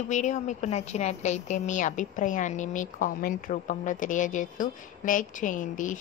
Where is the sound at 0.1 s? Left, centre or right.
Left.